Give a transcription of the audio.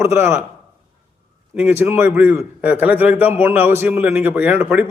படுத்துறாராம். நீங்கள் சினிமா இப்படி கலைத்துறைக்கு தான் போகணும்னு அவசியம் இல்லை. நீங்கள் என்னோட படிப்பு.